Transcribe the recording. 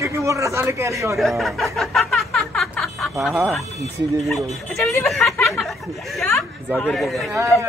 क्यों बोल रहा साले कैरी ऑन? हाँ, GBB road. जल्दी क्या? जाकिर के पास।